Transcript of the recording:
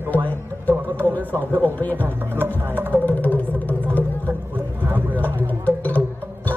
เอาไว้ ถวายบังคมทั้งสองพระองค์พระยาค่ะ ลูกชายของ ท่านขุนผาเมือง